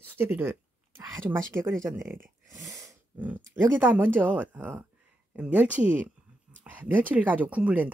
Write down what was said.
수제비를 아주 맛있게 끓여졌네요. 여기. 여기다 먼저 멸치를 가지고 국물 낸.